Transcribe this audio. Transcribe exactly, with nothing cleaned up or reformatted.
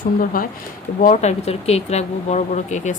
সুন্দর হয়। বড়টার ভিতরে কেক রাখবো, বড় বড় কেক।